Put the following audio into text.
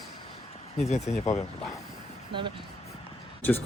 Nic więcej nie powiem chyba. Dobra.